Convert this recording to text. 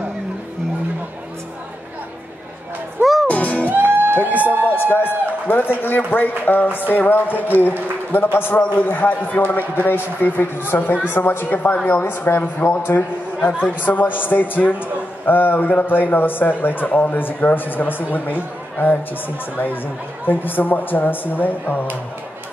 Woo! Thank you so much, guys. I'm gonna take a little break. Stay around. Thank you. I'm gonna pass around with a hat. If you wanna make a donation, feel free to do so. Thank you so much. You can find me on Instagram if you want to. And thank you so much. Stay tuned. We're gonna play another set later on. There's a girl. She's gonna sing with me, and she sings amazing. Thank you so much, and I'll see you later.